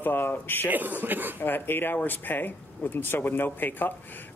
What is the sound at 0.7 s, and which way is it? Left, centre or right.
Speech, right.